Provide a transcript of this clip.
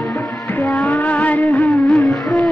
प्यार हमसे।